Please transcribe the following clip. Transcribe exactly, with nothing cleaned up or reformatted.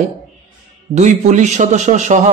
দুই পুলিশ সদস্য সহ।